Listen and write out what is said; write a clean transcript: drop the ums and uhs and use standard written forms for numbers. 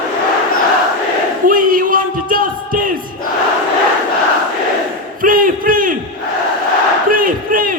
We want justice. Free, free, free, free.